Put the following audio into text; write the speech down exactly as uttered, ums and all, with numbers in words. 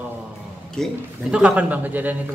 Oke. Dan itu, itu kapan Bang kejadian itu?